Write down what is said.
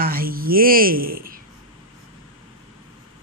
चाहिए।